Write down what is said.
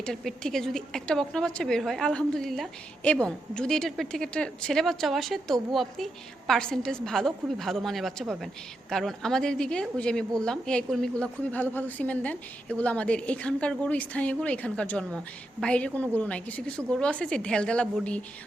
এটার পেট থেকে যদি একটা বকনা বাচ্চা বের হয় আলহামদুলিল্লাহ, এবং যদি এটার পেট থেকে একটা ছেলে বাচ্চাও আসে তবুও আপনি পার্সেন্টেজ ভালো, খুবই ভালো মানের বাচ্চা পাবেন। কারণ আমাদের দিকে ওই যে আমি বললাম এআই কর্মীগুলো খুবই ভালো ভালো সিমেন্ট দেন, এগুলো আমাদের এখানকার গরু, স্থানীয় গরু, এখানকার জন্ম, বাইরে কোনো গরু নাই। কিছু কিছু গরু আছে যে ঢেলঢেলা বডি,